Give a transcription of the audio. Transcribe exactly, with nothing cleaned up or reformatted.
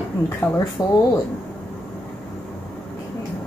And colorful and okay.